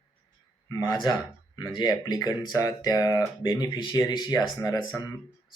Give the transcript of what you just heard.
माझा म्हणजे ॲप्लिकंटचा त्या बेनिफिशियरीशी असणारा.